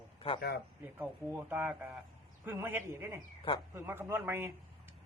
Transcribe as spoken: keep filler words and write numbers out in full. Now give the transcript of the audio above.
ครับ ครับ เลขเก้าคู่ตากะเพิ่งมาเฮ็ดอีกเด้นี่ ครับ เพิ่งมาคำนวณใหม่